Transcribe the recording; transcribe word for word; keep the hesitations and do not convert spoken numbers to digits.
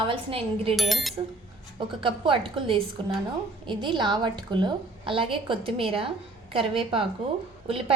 కావాల్సిన ఇంగ్రీడియంట్స్: ఒక కప్పు అటుకులు తీసుకున్నాను, ఇది లావు అటుకులు. అలాగే కొత్తిమీర, కరివేపాకు, ఉల్లిపాయ.